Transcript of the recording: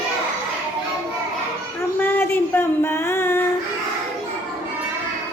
అమ్మ దింపమ్మ.